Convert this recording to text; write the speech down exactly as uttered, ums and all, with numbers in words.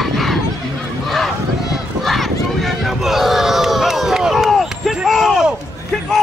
Kick off! Kick off! Kick off!